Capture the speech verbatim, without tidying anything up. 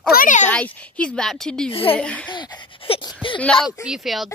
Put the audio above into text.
Alright, guys, he's about to do it. Nope, you failed.